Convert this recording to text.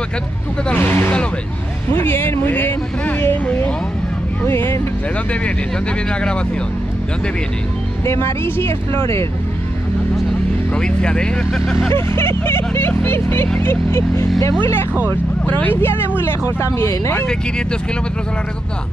¿Tú qué tal lo ves? ¿Qué tal lo ves? Muy bien, muy bien, muy bien, muy bien. Muy bien. ¿De dónde viene? ¿De dónde viene la grabación? ¿De dónde viene? De Marisi Explorer. ¿Provincia de? De muy lejos. Provincia de muy lejos también, ¿eh? ¿Más de 500 kilómetros a la redonda?